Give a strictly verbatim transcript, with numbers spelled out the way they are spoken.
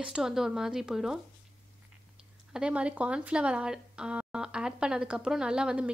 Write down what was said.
வந்து ஒரு மாதிரி போயிடும். அதே மாதிரி cornflour add add பண்ணதுக்கப்புறம் நல்லா வந்து.